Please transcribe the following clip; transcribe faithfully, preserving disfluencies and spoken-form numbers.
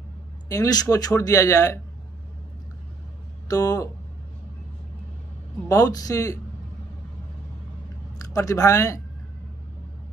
English को छोड़ दिया जाए तो बहुत सी प्रतिभाएं।